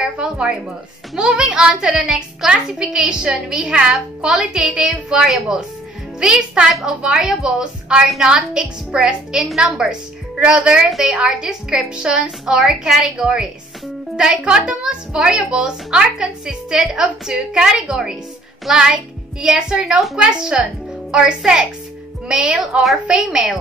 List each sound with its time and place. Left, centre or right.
0.0 s a woman's voice: centre